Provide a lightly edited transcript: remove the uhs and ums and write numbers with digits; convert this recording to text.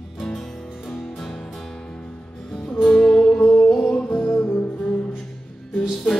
An old, old man approached, his face.